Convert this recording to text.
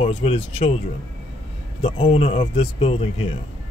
With his children. The owner of this building here.